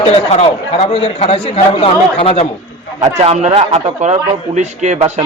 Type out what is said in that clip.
খারাও খারাপ হয়ে খারাইছি, খারাপ আমি থানা যাবো। আচ্ছা, আপনারা আটক করার পর পুলিশকে বা।